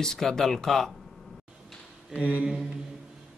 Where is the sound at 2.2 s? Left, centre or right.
Right.